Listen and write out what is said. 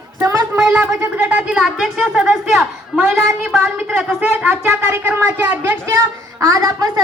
समस्त महिला बचत गटातील अध्यक्ष, सदस्य, महिला आणि बालमित्र, तसेच आजच्या कार्यक्रमाचे अध्यक्ष, आज आपण.